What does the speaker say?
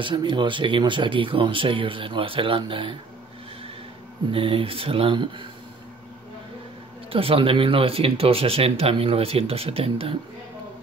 Amigos, seguimos aquí con sellos de Nueva Zelanda, ¿eh? New Zealand. Estos son de 1960 a 1970.